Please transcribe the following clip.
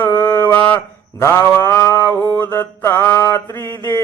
धावा हो दत्तात्री.